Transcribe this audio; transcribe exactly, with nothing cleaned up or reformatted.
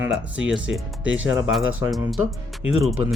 CSA దేశాల భాగస్వామ్యంతో ఇది రూపొందించబడింది.